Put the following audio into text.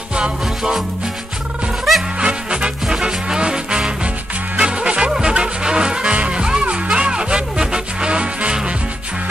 Sabrosón.